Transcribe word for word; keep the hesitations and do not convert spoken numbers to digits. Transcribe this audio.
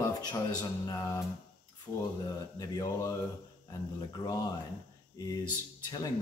I've chosen um, for the Nebbiolo and the Lagrein is telling